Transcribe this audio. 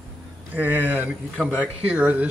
And you come back here, this